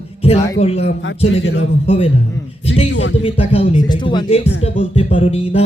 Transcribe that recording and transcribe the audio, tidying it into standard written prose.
খেলা করলাম, চলে গেলাম, হবে না। স্টেজে তুমি তাকাওনি, তাই তুমি এইডসটা বলতে পারোনি না।